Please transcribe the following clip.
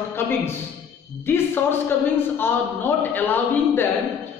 Shortcomings. These shortcomings are not allowing them.